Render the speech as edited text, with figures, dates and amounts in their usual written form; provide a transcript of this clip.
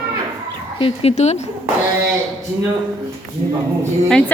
कितून? आनी.